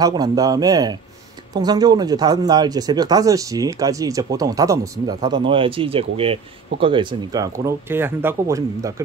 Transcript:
하고 난 다음에 통상적으로는 이제 다음 날 이제 새벽 5시까지 이제 보통 닫아 놓습니다. 닫아 놓아야지 이제 그게 효과가 있으니까 그렇게 한다고 보시면 됩니다.